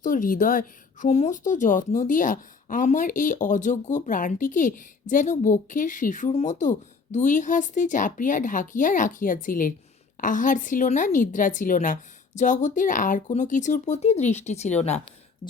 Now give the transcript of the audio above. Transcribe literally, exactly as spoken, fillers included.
হৃদয়, সমস্ত যত্ন দিয়া আমার এই অযোগ্য প্রাণটিকে যেন বক্ষের শিশুর মতো দুই হাস্তে চাপিয়া ঢাকিয়া রাখিয়াছিলেন। আহার ছিল না, নিদ্রা ছিল না, জগতের আর কোনো কিছুর প্রতি দৃষ্টি ছিল না।